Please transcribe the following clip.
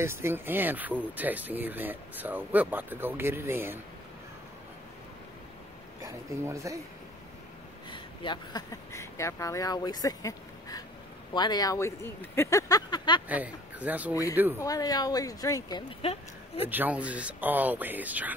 Tasting and food tasting event. So we're about to go get it in. Got anything you want to say? Y'all probably always saying, why they always eating? Hey, because that's what we do. Why they always drinking? The Joneses always trying.